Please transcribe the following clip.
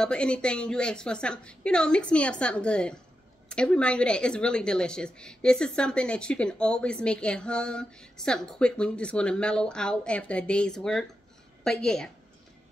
Up or anything, and you ask for something, you know, mix me up something good. It remind you that it's really delicious. This is something that you can always make at home, something quick when you just want to mellow out after a day's work. But yeah.